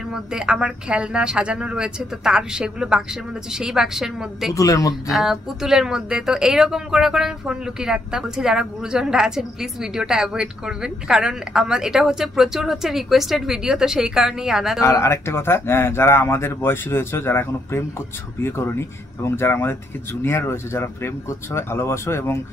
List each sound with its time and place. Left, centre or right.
0.1 s a woman's voice: centre
4.6 s speech: left
5.1 s a woman's voice: centre
14.8 s speech: left